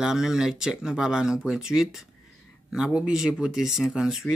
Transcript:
La menm lè check nou pa ba nou pwent 8, n ap oblije pote 58.